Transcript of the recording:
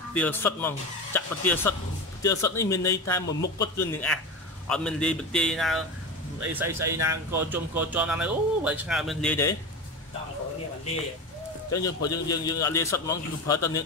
ទាសុតហ្មងចាក់ប្រទាសុតប្រទាសុតនេះមានន័យថាមួយមុខគាត់គឺនាងអះអត់មានលាយប្រទាណាអីស្អីស្អីណាក៏ជុំក៏ចណាអូវែងឆ្ងាយមានលាយទេ តង់ក្រោយនេះបានលាយ អញ្ចឹងយើងព្រោះយើងអត់លាយសុតហ្មងគឺប្រើតែនាង។